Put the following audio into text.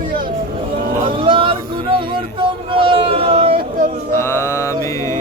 আল্লাহ, আর গুনাহ করতাম না। আমিন।